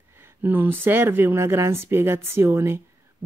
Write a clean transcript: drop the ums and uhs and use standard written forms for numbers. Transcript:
Non serve una gran spiegazione.